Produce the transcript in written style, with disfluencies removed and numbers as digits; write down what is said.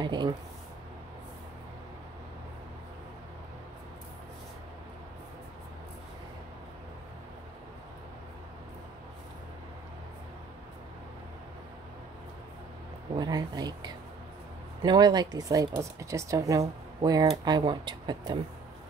What I like. I know I like these labels. I just don't know where I want to put them.